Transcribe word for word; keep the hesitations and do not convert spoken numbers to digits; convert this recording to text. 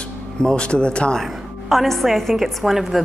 Most of the time. Honestly, I think it's one of the